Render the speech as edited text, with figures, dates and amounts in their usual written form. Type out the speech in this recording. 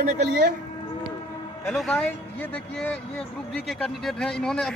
के लिए। Hello guys, ये देखिए, ये ग्रुप डी के कैंडिडेट हैं, इन्होंने।